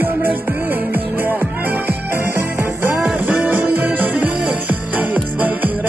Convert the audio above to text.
Рождения. Задуешь свечки в свой день.